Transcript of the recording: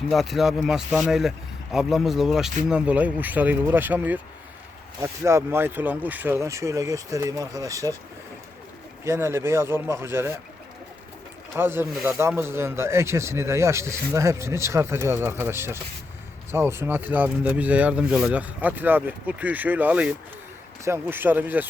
Şimdi Atilla abim hastaneyle ablamızla uğraştığından dolayı kuşlarıyla uğraşamıyor. Atilla abime ait olan kuşlardan şöyle göstereyim arkadaşlar. Geneli beyaz olmak üzere hazırını da damızlığında, ekesini de yaşlısını da hepsini çıkartacağız arkadaşlar. Sağ olsun Atilla abim de bize yardımcı olacak. Atilla abi, kutuyu şöyle alayım. Sen kuşları bize